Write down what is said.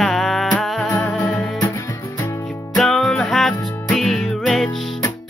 You don't have to be rich.